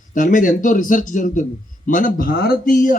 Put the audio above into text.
దాని మీద ఎంతో రీసెర్చ్ జరుగుతుంది. మన భారతీయ